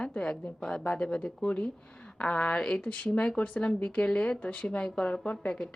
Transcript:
তো একদিন বাদে বাদে করি। আর এই তো সিমাই করছিলাম বিকেলে, তো সিমাই করার পর প্যাকেট।